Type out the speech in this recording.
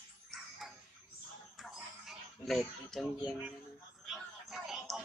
លេខអញ្ចឹងយ៉ាងណា។